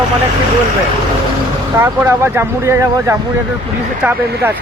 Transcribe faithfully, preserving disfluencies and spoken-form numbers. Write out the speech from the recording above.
মানে কি বলবে। তারপরে আবার জামুরিয়া যাবো, জামুরিয়াতে পুলিশের চাপ এমনিতে আছে।